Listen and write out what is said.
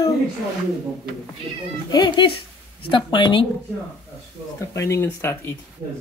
Yes. Stop whining. Stop whining and start eating.